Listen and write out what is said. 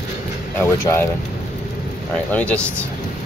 Oh, we're driving. All right, let me just.